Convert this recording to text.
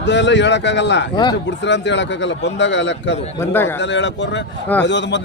ಅದೆಲ್ಲ ಹೇಳಕ್ಕಾಗಲ್ಲ, ಎಷ್ಟು ಬಿಡ್ತೀರ ಅಂತ ಹೇಳಕ್ಕಾಗಲ್ಲ, ಬಂದಾಗ ಲೆಕ್ಕ ಅದು. ಬಂದಾಗ. ಅದನ್ನೆಲ್ಲ ಹೇಳಕ್ ಹೋದ್ರೆ ಮದುವೆ.